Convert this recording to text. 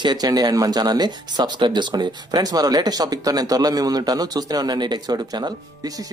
Share చేయండి and మన channel ని సబ్స్క్రైబ్ చేసుకోండి. ఫ్రెండ్స్, మరో లేటెస్ట్ టాపిక్ తో నేను త్వరలో మీ ముందుంటాను. చూస్తూనే ఉండండి tech YouTube channel. This is.